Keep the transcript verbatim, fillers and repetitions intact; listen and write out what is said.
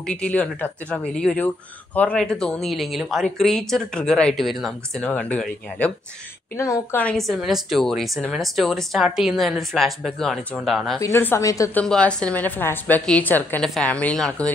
T ടിയിൽ കണ്ടിട്ട് അത്ര വലിയൊരു ഹൊററായിട്ട് തോന്നിയില്ലെങ്കിലും ആ ഒരു ക്രീച്ചർ ട്രിഗറായിട്ട് വരും നമുക്ക് സിനിമ കണ്ടു കഴിഞ്ഞാലും. പിന്നെ നോക്കുകയാണെങ്കിൽ സിനിമയുടെ സ്റ്റോറി സിനിമയുടെ സ്റ്റോറി സ്റ്റാർട്ട് ചെയ്യുന്നത് തന്നെ ഒരു ഫ്ലാഷ് ബാക്ക് കാണിച്ചുകൊണ്ടാണ്. പിന്നെ ഒരു സമയത്തെത്തുമ്പോൾ ആ സിനിമേന്റെ ഫ്ലാഷ് ബാക്ക് ഈ ചെറുക്കന്റെ ഫാമിലിയിൽ നടക്കുന്ന.